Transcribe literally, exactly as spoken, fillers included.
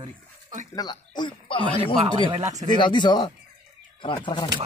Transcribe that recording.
ওই বাবা রে ভাই, লাগছে রে। দিছ। খারা খারা খারা।